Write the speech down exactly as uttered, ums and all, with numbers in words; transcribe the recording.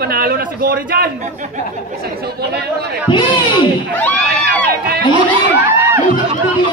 Panalo na si Gory dyan. Isang subo na yung Gory. Three! Ayan na! Music video.